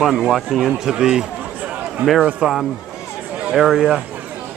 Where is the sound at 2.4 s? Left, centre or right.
Centre.